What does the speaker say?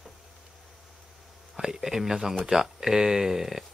はい、皆さんこんにちは。